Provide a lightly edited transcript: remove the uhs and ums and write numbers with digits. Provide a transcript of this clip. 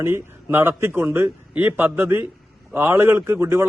നടത്തിക്കൊണ്ട് ഈ പദ്ധതി ആളുകൾക്ക് കുടിവെള്ള.